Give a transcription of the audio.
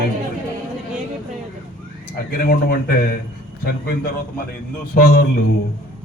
అగ్నిగుండం అంటే చనిపోయిన తర్వాత మన హిందూ సోదరులు.